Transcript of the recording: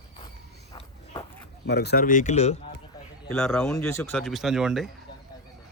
మరొకసారి వెహికల్ ఇలా రౌండ్ చేసి ఒకసారి చూపిస్తాను చూడండి.